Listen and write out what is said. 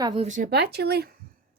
Ви вже бачили.